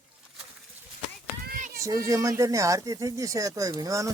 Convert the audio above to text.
શિવજી મંદિરની આરતી થઈ ગઈ છે, તો એ વીણવાનું.